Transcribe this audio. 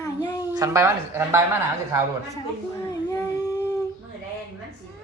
ใหญ่ คันใบมาคันใบมาหนามันจะขาวโดด มือแดงมันสิ